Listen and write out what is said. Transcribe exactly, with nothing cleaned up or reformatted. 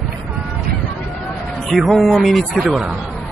基本を身につけてごらん。